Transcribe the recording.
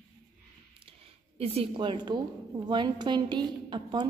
Is equal to 120 upon.